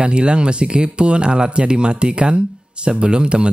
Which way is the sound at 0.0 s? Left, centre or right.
Right.